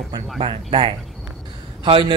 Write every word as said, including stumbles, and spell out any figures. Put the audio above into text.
មិនបានដែរ។ ហើយនៅ